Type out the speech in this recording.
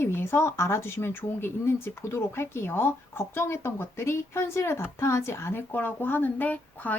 위해서 알아두시면 좋은 게 있는지 보도록 할게요. 걱정했던 것들이 현실에 나타나지 않을 거라고 하는데 과연